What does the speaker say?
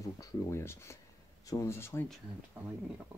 Truly is. So there's a slight chance I might meet up.